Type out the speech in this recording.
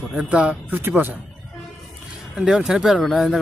ఎంత? 50%. అంటే ఏమైనా చనిపోయారు అనుకోండి.